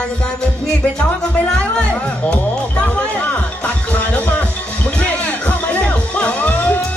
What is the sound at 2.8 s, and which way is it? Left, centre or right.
Music, left.